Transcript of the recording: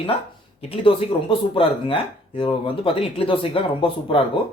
இட்லி தோசைக்கு ரொம்ப சூப்பராக இருக்குங்க. இது வந்து பார்த்தீங்கன்னா இட்லி தோசைக்கு தான் ரொம்ப சூப்பராக இருக்கும்.